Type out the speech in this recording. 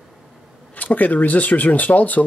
Okay, the resistors are installed, so